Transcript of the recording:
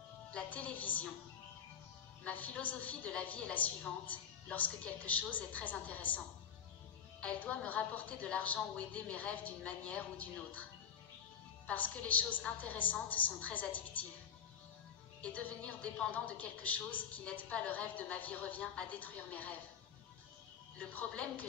La télévision. Ma philosophie de la vie est la suivante: lorsque quelque chose est très intéressant, elle doit me rapporter de l'argent ou aider mes rêves d'une manière ou d'une autre. Parce que les choses intéressantes sont très addictives. Et devenir dépendant de quelque chose qui n'aide pas le rêve de ma vie revient à détruire mes rêves. Le problème que